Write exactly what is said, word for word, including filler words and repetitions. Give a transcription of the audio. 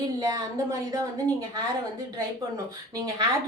இல்லை அந்த மாதிரி தான் வந்து நீங்கள் ஹேரை வந்து ட்ரை பண்ணணும். நீங்கள் ஹேர்.